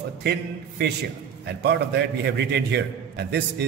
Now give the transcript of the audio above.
A thin fascia, and part of that we have retained here. And this